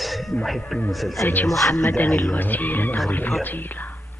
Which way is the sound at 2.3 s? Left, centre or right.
Left.